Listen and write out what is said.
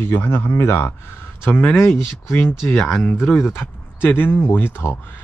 비교 환영합니다. 전면에 29인치 안드로이드 탑재된 모니터,